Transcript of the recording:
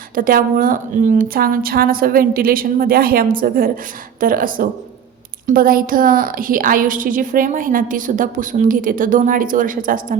तर त्यामुळं छान छान असं व्हेंटिलेशनमध्ये आहे आमचं घर. तर असं बघा, इथं ही आयुषची जी फ्रेम आहे ना, तीसुद्धा पुसून घेते. तर 2-2.5 वर्षाचा असताना.